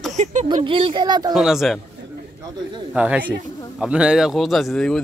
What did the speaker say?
কেমন আছেন? হ্যাঁ খাইছি। আপনার খোঁজ আছে।